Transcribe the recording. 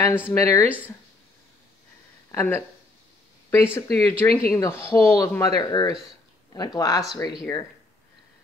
Transmitters, and basically you're drinking the whole of Mother Earth in a glass right here.